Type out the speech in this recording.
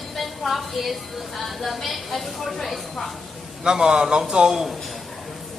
Main crop is the main agriculture is crop. 那么农作物。